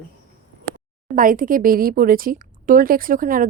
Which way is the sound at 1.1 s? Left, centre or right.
Right.